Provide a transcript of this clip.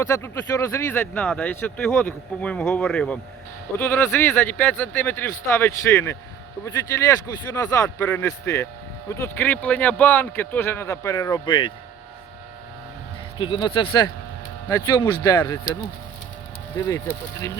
Оце тут усе розрізати треба. Я ще той год, по-моєму, говорив вам. Отут розрізати і 5 см вставити шини. Щоб цю тележку всю назад перенести. Ну, тут кріплення банки теж треба переробити. Тут воно це все на цьому ж держиться. Ну, дивіться, потрібно.